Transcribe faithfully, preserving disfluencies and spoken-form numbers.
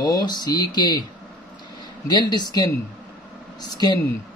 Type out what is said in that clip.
O C K. جلد skin، skin.